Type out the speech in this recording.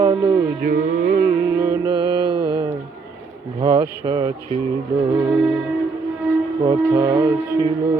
আলো জ্বলল না, ভাষা ছিল, কথা ছিল।